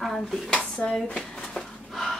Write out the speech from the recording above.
And these. So.